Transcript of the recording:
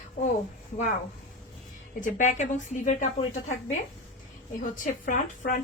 ও wow, এই যে back এবং স্লিভের কাপড় এটা থাকবে। এই হচ্ছে ফ্রন্ট। ফ্রন্ট।